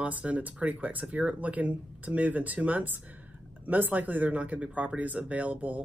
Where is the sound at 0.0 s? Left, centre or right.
Right.